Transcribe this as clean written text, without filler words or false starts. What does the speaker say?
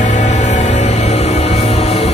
(no speech)